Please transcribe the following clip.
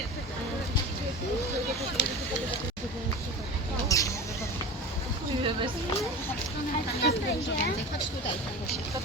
Chodź tutaj, Tatusia.